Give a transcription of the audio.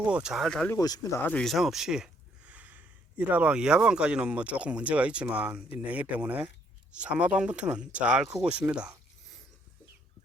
잘 달리고 있습니다. 아주 이상 없이 1하방, 2하방까지는 뭐 조금 문제가 있지만 이 냉해 때문에 3하방부터는 잘 크고 있습니다.